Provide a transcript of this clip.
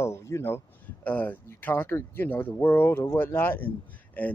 You conquered, the world or whatnot, and